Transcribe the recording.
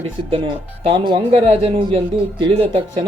ಪ್ರಕಟಿಸಿದ್ದನು. ತಾನು ಅಂಗರಾಜನು ಎಂದು ತಿಳಿದ ತಕ್ಷಣ.